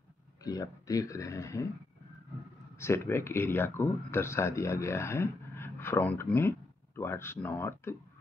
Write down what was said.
कि आप देख रहे हैं सेटबैक एरिया को दर्शा दिया गया है। फ्रंट में टुवर्ड्स नॉर्थ।